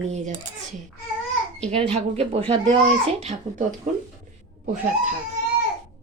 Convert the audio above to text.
নিয়ে যাচ্ছে। এখানে ঠাকুরকে প্রসাদ দেওয়া হয়েছে, ঠাকুর ততক্ষণ প্রসাদ খাক।